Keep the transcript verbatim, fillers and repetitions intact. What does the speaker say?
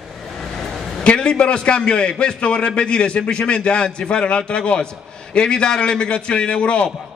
Che libero scambio è? Questo vorrebbe dire semplicemente, anzi, fare un'altra cosa, evitare le migrazioni in Europa.